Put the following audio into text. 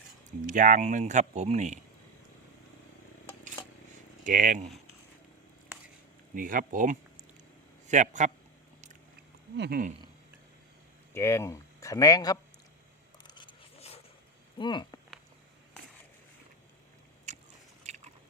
อย่างหนึ่งครับผมนี่ แกง นี่ครับผม แซ่บครับ อื้อหือ แกงขะแนงครับ